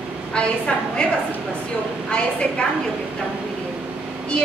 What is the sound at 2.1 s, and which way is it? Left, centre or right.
Speech, centre.